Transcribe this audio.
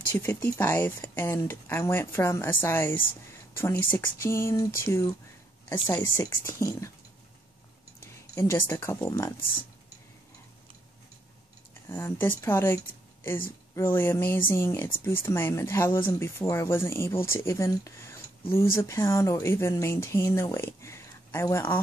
255, and I went from a size 26 jean to a size 16 in just a couple months. This product is really amazing. It's boosted my metabolism. Before, I wasn't able to even lose a pound or even maintain the weight. I went off.